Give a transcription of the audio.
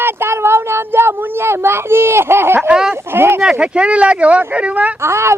તાર વહુને આમ જો મુનિયાએ મારી. હા, મુન્યા ખખેરી લાગે હો કર્યુંમાં. હા.